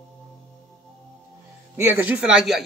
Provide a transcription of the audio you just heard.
Yeah, because you feel like